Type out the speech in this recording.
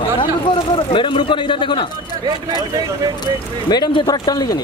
Madam रुको ना, इधर देखो ना। मैडम जी थोड़ा टर्न लीजिए।